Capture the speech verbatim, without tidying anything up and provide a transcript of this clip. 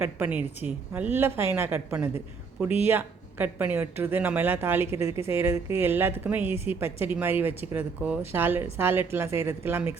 Cut பண்ணிடுச்சு. நல்லா ஃபைனாக கட் பண்ணுது. பொடியாக கட் பண்ணி வெட்டுறது நம்ம எல்லாம் தாளிக்கிறதுக்கு செய்கிறதுக்கு எல்லாத்துக்குமே ஈஸி. பச்சடி மாதிரி வச்சுக்கிறதுக்கோ, சாலட் சாலட்லாம் செய்கிறதுக்கெல்லாம் மிக்ஸ்.